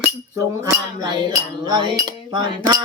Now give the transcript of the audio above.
สงครามไหลหลั่งไหลผ่านท